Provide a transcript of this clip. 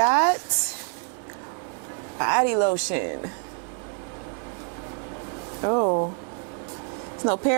Got body lotion. Oh, it's no.